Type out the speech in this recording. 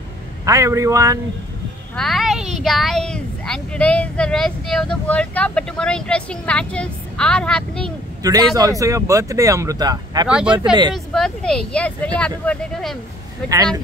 Hi everyone. Hi guys, and today is the rest day of the World Cup, but tomorrow interesting matches are happening. Today is also your birthday, Amruta. Happy birthday. Roger Federer's birthday. Yes, very happy birthday to him. But and